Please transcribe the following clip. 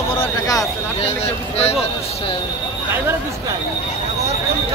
বড় একটা গাছ, ড্রাইভারের দোষ নাই।